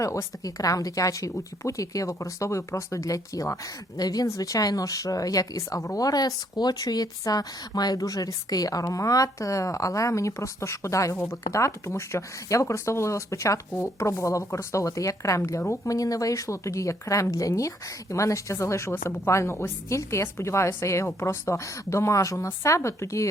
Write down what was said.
Ось такий крем дитячий Уті-Путі, який я використовую просто для тіла. Він, звичайно ж, як із Аврори, скочується, має дуже різкий аромат, але мені просто шкода його викидати, тому що я використовувала його спочатку, пробувала використовувати як крем для рук, мені не вийшло, тоді як крем для ніг, і в мене ще залишилося буквально ось стільки. Я сподіваюся, я його просто домажу на себе, тоді.